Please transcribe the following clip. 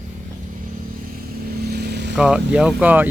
ก็เดี๋ยวก็